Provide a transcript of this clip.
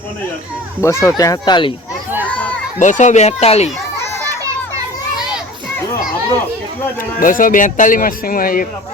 કોને યાદ છે? 243, 242. જો આપણો કેટલા જણા? 242માં એક.